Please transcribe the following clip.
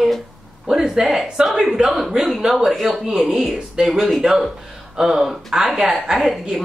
What is that? Some people don't really know what an LPN is. They really don't. I had to get